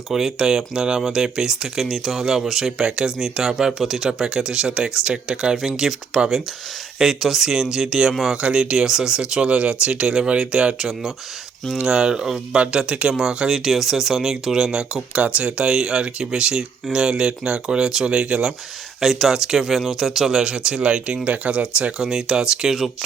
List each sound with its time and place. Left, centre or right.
0.1 s speech: centre
10.8 s speech: centre
15.1 s speech: right
18.9 s speech: centre; by 22.0 s right
22.0 s speech: centre